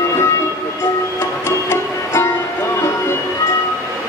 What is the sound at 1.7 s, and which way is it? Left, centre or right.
Music, left.